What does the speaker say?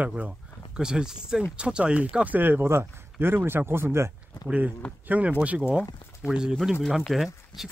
고요. 그 저희 생 초짜 이 깍새보다 여러분이 참 고수인데 우리 형님 모시고 우리 누님들과 함께.